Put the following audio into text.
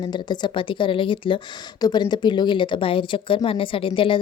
नंतर आता चपाती करायला घेतलं, तोपर्यंत पिल्लू गेले तर बाहेर चक्कर मारण्यासाठी. त्याला.